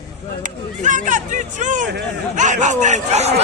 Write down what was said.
Sagatiću! Ej, Mastiću!